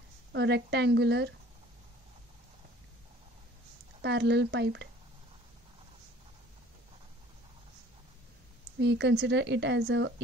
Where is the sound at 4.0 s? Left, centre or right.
Right.